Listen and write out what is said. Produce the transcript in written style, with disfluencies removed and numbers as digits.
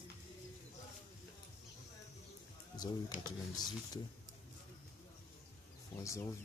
0,98 fois 0.